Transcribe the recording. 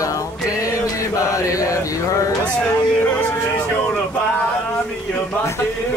Anybody, have you heard? She's gonna buy me a mocking.